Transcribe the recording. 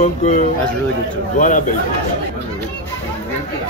That's really good too. Voilà, Belgique.